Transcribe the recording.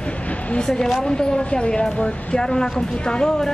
Y se llevaron todo lo que había, voltearon la computadora.